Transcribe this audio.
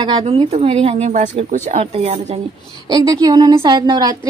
लगा दूंगी तो मेरी हैंगिंग बास्केट कुछ और तैयार हो जाएंगी। एक देखिए उन्होंने शायद नवरात्रि।